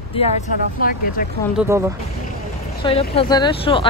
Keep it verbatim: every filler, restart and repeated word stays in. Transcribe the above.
Diğer taraflar gecekondu dolu. Şöyle pazara şu